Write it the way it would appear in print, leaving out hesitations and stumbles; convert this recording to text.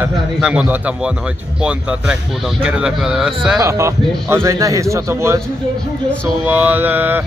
Nem gondoltam volna, hogy pont a Trackfoodon kerülök vele össze. Az egy nehéz csata volt, szóval.